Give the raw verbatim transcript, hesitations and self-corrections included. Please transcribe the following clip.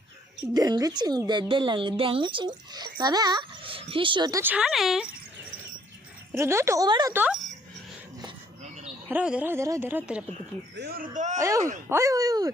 दंगचिंग ददलंग दंगचिंग. बाबा, ही शो तर छान आहे. हृदय, तो उभा राहतो. राहू दे, राहू दे, राहू दे, राहू दे त्या पद्धतीने. अयो अयो अयो.